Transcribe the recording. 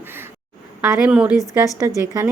আরে মরিচ গাছটা যেখানে।